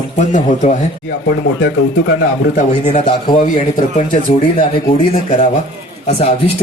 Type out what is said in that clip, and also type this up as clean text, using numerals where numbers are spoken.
संपन्न होतो आहे. की आपण मोठ्या कौतुकानं अमृता वहिनींना दाखवावी आणि प्रपंच जोडीनं आणि गोडीनं करावा असा अभिष्ट.